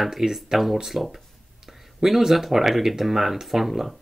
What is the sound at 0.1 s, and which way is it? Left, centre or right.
Speech, centre.